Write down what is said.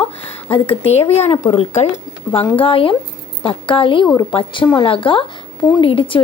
அதுக்கு தேவையான பொருட்கள் வெங்காயம், தக்காளி, ஒரு பச்சை மிளகா, பூண்டு இடித்து.